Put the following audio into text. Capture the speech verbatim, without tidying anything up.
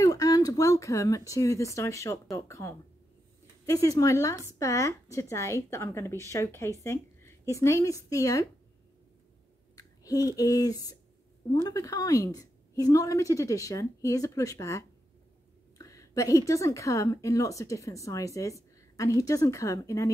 Hello and welcome to the Steiff shop dot com. This is my last bear today that I'm going to be showcasing. His name is Theo. He is one of a kind. He's not limited edition. He is a plush bear, but he doesn't come in lots of different sizes and he doesn't come in any